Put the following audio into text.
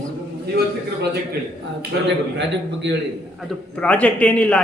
50 ಎಕರೆ project ಹೇಳಿ. Project ಬಗ್ಗೆ ಹೇಳಿ. ಅದು ಪ್ರಾಜೆಕ್ಟ್ ಏನಿಲ್ಲ.